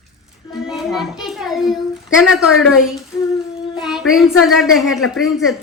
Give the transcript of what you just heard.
મને નથી જોયું. કેને તોડ્યો ઈ? પ્રિન્સ જ અડે છે એટલે પ્રિન્સે જ.